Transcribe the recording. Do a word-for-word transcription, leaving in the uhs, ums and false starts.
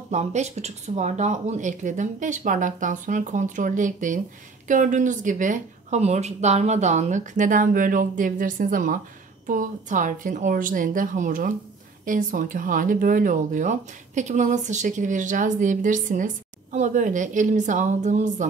Toplam beş buçuk su bardağı un ekledim. beş bardaktan sonra kontrollü ekleyin. Gördüğünüz gibi hamur darmadağınık. Neden böyle oldu diyebilirsiniz ama bu tarifin orijinalinde hamurun en sonki hali böyle oluyor. Peki buna nasıl şekil vereceğiz diyebilirsiniz. Ama böyle elimize aldığımız zaman